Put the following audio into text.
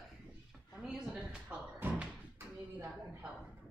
Let me use a different color. Maybe that can help.